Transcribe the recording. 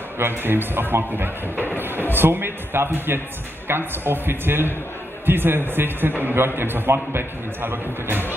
World Games of Mountainbiking. Somit darf ich jetzt ganz offiziell diese 16. World Games of Mountainbiking in Saalbach-Hinterglemm.